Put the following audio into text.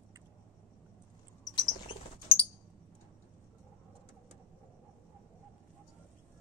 (no speech)